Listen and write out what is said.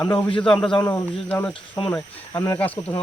আমরা অফিসে তো আমরা যাও না, অফিসে যাওয়ার সময় নাই, আপনারা কাজ করতে।